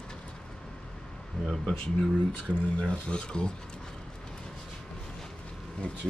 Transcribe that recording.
We have a bunch of new roots coming in there, so that's cool. 1, 2,